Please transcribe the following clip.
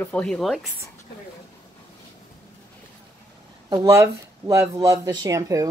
Beautiful he looks. I love, love, love the shampoo.